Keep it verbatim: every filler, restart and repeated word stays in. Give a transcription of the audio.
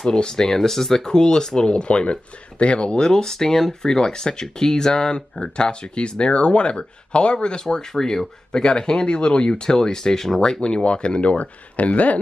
Little stand. This is the coolest little appointment. They have a little stand for you to like set your keys on or toss your keys in there or whatever. However this works for you. They got a handy little utility station right when you walk in the door. And then